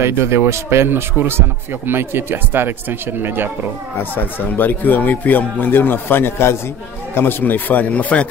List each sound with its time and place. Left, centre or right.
0.0 s speech: right
4.0 s speech: left